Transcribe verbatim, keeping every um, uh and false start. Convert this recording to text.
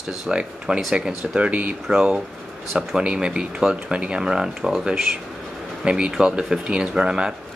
Is like twenty seconds to thirty, Pro sub twenty, maybe twelve to twenty. I'm around twelve-ish, maybe twelve to fifteen is where I'm at.